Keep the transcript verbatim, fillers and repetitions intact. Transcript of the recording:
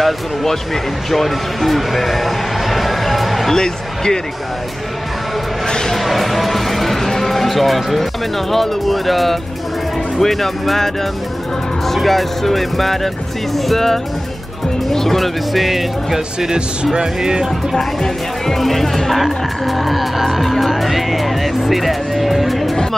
Guys gonna watch me enjoy this food, man. Let's get it, guys. I'm in the Hollywood, uh, we're in Madam, so you guys see it, Madame Tisa. So we're gonna be seeing, you guys see this right here. Man, let's see that, man.